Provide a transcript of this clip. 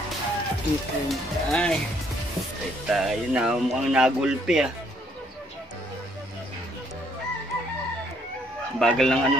Ay tayo na, mukhang nagulpi ah. Bagal ng ano.